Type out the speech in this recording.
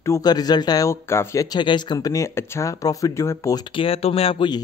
का रिजल्ट आया वो काफ़ी अच्छा है गाइस, कंपनी ने अच्छा प्रॉफिट जो है पोस्ट किया है। तो मैं आपको यही